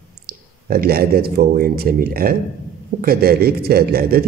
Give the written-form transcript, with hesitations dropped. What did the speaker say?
هذا العدد فهو ينتمي ل R، وكذلك هذا العدد.